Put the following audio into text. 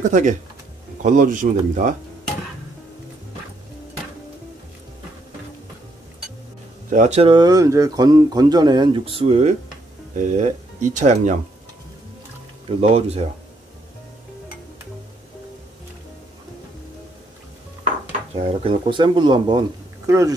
깨끗하게 걸러주시면 됩니다. 자, 야채를 이제 건져낸 육수에 2차 양념을 넣어주세요. 자, 이렇게 넣고 센 불로 한번 끓여주시면.